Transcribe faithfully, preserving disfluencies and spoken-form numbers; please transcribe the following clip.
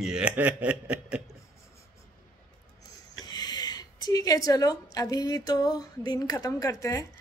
है। ठीक है, चलो अभी तो दिन ख़त्म करते हैं।